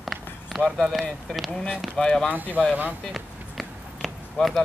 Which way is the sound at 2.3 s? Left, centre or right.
Right.